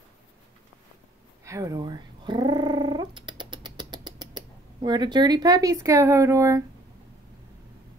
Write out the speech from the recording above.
Hodor. Where do dirty puppies go, Hodor?